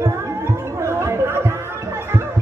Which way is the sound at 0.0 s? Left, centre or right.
Right.